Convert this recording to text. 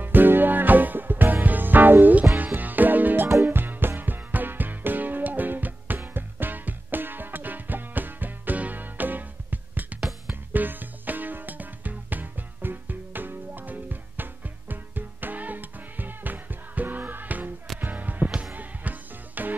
(no speech)